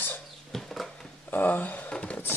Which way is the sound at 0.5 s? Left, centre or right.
Centre.